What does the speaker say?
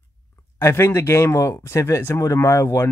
I think the game will, similar to Mario